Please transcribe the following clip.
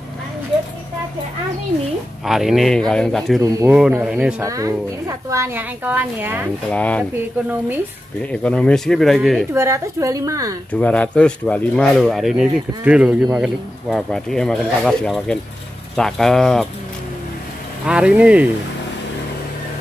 Lanjut kita ada Arini. Hari ini kalau yang tadi rumpun, kalau ini satu. Ini satuan ya, engkelan ya. Engkelan. Lebih ekonomis. Lebih ekonomis iki pira iki? Ini 225. 225 lho. Hari ini iki gede lho iki makin wah batike makin ke atas ya makin cakep. Hari ini.